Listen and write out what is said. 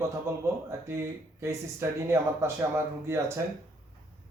কথা বলবো একটি কেস স্টাডি নিয়ে। আমার পাশে আমার রুগী আছেন।